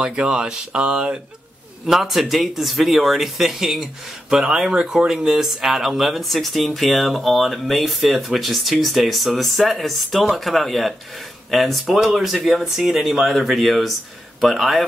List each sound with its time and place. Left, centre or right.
0.0 s speech: centre
1.9 s speech: centre